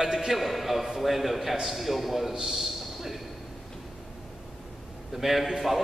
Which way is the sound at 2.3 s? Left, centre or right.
Centre.